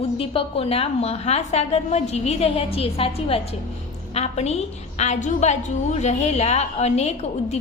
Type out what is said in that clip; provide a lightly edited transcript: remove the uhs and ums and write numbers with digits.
ઉદ્દીપકોના મહાસાગરમાં જીવી રહ્યા છીએ. સાચી વાત છે. આપણી આજુબાજુ રહેલા અનેક.